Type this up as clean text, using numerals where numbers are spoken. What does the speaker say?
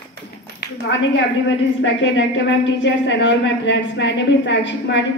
Good morning everyone, respected director ma'am, teachers and all my friends. My name is Sakshi Kumari.